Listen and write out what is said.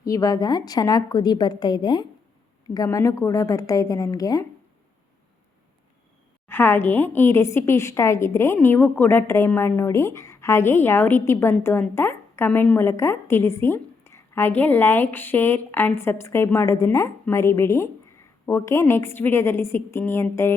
ಇವಾಗ ಚೆನ್ನಾಗಿ ಕುದಿ ಬರ್ತಾಯಿದೆ, ಘಮನೂ ಕೂಡ ಬರ್ತಾಯಿದೆ ನನಗೆ. ಹಾಗೆ ಈ ರೆಸಿಪಿ ಇಷ್ಟ ಆಗಿದ್ದರೆ ನೀವು ಕೂಡ ಟ್ರೈ ಮಾಡಿ ನೋಡಿ. ಹಾಗೆ ಯಾವ ರೀತಿ ಬಂತು ಅಂತ ಕಮೆಂಟ್ ಮೂಲಕ ತಿಳಿಸಿ. ಹಾಗೆ like, share and subscribe ಮಾಡೋದನ್ನು ಮರಿಬೇಡಿ. ಓಕೆ, ನೆಕ್ಸ್ಟ್ ವಿಡಿಯೋದಲ್ಲಿ ಸಿಗ್ತೀನಿ ಅಂತ.